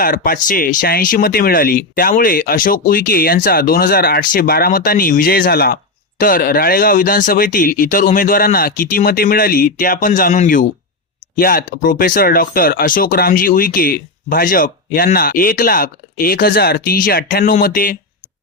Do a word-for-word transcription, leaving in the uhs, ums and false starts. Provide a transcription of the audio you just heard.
पाचशे शहाऐंशी मते मिळाली. त्यामुळे अशोक उईके यांचा दोन हजार आठशे बारा मतांनी विजय झाला. तर राळेगाव विधानसभेतील इतर उमेदवारांना किती मते मिळाली ते आपण जाणून घेऊ. यात प्रोफेसर डॉक्टर अशोक रामजी उईके, भाजप यांना एक लाख एक हजार तीनशे अठ्ठ्याण्णव मते.